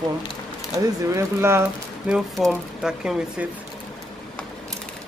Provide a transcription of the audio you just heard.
Foam, and this is the regular nail foam that came with it.